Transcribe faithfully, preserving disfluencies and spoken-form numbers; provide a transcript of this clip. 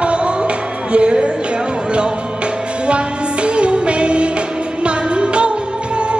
杨有龙，云霄微，问东。